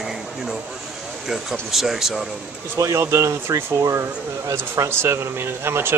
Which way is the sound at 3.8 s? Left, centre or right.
Right.